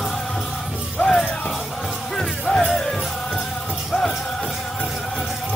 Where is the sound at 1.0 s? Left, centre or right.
Centre.